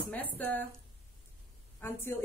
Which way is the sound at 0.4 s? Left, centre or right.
Centre.